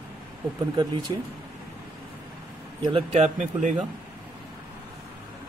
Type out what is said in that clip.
Open कर लीजिए। ये अलग टैब में खुलेगा।